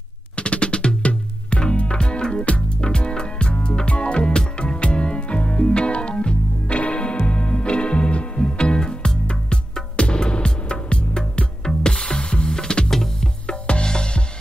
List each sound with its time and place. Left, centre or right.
0.4 s music: left; by 13.3 s centre
13.8 s music: left